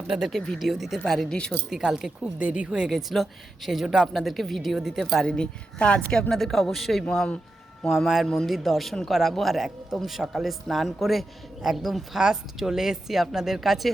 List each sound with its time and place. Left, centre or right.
0.1 s speech: centre
0.7 s speech: centre
1.0 s a woman's voice: centre
1.7 s speech: centre
2.4 s speech: right
2.7 s speech: centre
4.9 s a woman's voice: centre